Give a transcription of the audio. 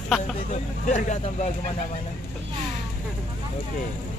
Itu biar nggak tambah kemana-mana. Oke.